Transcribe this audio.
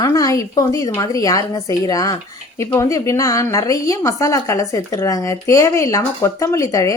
ஆனால் இப்போ வந்து இது மாதிரி யாருங்க செய்கிறா? இப்போ வந்து எப்படின்னா நிறைய மசாலாக்களை சேர்த்துடுறாங்க. தேவையில்லாமல் கொத்தமல்லி தழையை.